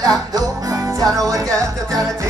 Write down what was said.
Bailando, ya no.